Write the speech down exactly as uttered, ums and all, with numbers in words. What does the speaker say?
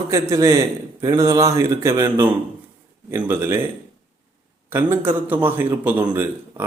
மார்க்கத்திலே பேணுதலாக இருக்க வேண்டும் என்பதிலே கண்ணும் கருத்துமாக இருப்பதுண்டு.